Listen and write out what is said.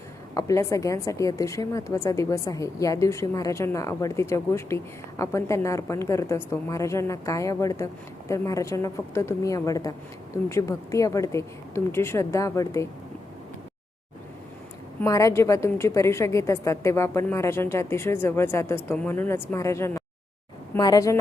आपल्या सगळ्यांसाठी अतिशय महत्त्वाचा दिवस आहे. या दिवशी महाराजांना आवडतीच्या गोष्टी आपण त्यांना अर्पण करत असतो. महाराजांना काय आवडतं? तर महाराजांना फक्त तुम्ही आवडता, तुमची भक्ती आवडते, तुमची श्रद्धा आवडते. महाराज जेव्हा तुमची परीक्षा घेत असतात तेव्हा आपण महाराजांच्या अतिशय जवळ जात असतो. म्हणूनच महाराजांना.